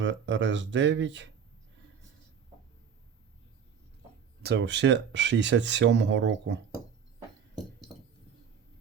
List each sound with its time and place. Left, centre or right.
0.0 s speech: right
4.4 s speech: right